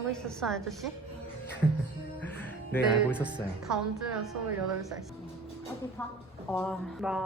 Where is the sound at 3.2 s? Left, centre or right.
Centre.